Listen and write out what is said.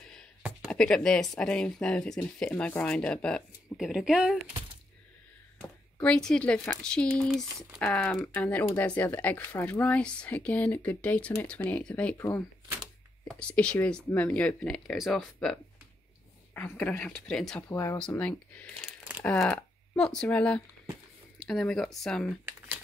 I picked up this. I don't even know if it's going to fit in my grinder, but we'll give it a go. Grated low-fat cheese, and then, oh, there's the other egg fried rice. Again, good date on it, 28th of April. This issue is the moment you open it, it goes off, but I'm going to have to put it in Tupperware or something. Mozzarella, and then we got some